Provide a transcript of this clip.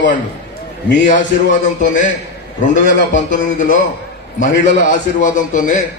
వాళ్ళు మీ ఆశీర్వాదంతోనే 2019లో మహిళల ఆశీర్వాదంతోనే.